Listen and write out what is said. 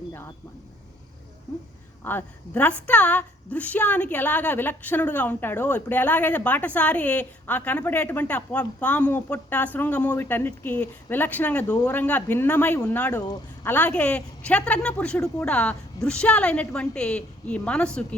ఆత్మ. ఆ ద్రష్ట దృశ్యానికి ఎలాగా విలక్షణుడుగా ఉంటాడో, ఇప్పుడు ఎలాగైతే బాటసారి ఆ కనపడేటువంటి ఆ పాము, పుట్ట, శృంగము వీటన్నిటికీ విలక్షణంగా దూరంగా భిన్నమై ఉన్నాడో, అలాగే క్షేత్రజ్ఞ పురుషుడు కూడా దృశ్యాలైనటువంటి ఈ మనస్సుకి.